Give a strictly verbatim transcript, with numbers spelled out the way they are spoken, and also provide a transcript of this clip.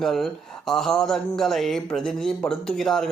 ஆகாதங்களை பிரதிநிதிப்படுத்துகிறார்கள்.